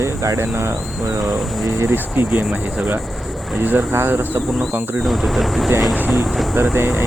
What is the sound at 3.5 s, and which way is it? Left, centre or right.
Speech, right.